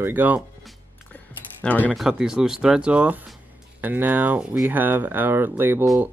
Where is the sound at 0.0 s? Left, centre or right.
Right.